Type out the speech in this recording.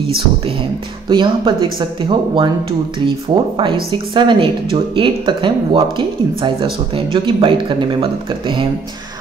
होते हैं। तो यहाँ पर देख सकते हो 1 2 3 4 5 6 7 8, जो 8 तक हैं वो आपके इंसाइजर्स होते हैं जो कि बाइट करने में मदद करते हैं।